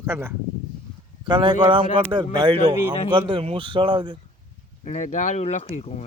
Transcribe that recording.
કના કના એકવાર આમ કરી દે ભાઈડો, આમ કરી દે, મૂછ ચડાવી દે. અને ગારું લખી.